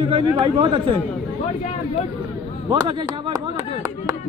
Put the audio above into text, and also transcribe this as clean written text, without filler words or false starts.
कोई नहीं भाई, बहुत अच्छे, बहुत अच्छे, शाबाश, बहुत अच्छे।